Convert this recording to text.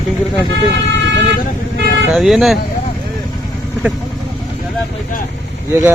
Shooting करत नाही, shooting. ये ना, ये.